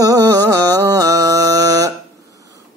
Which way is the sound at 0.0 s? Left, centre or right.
Right.